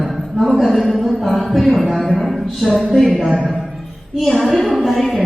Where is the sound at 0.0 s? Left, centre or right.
Centre.